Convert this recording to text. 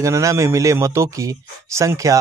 गणना में मिले मतों की संख्या।